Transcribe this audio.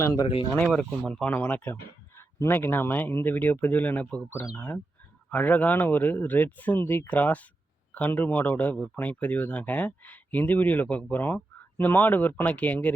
நண்பர்கள் அனைவருக்கும் அன்பான வணக்கம். இன்றைக்கி நாம் இந்த வீடியோ பதிவில் என்ன பார்க்க போகிறோன்னா, அழகான ஒரு ரெட் சிந்தி கிராஸ் கன்று மாடோட விற்பனை பதிவு தாங்க இந்த வீடியோவில் பார்க்க போகிறோம். இந்த மாடு விற்பனைக்கு எங்கே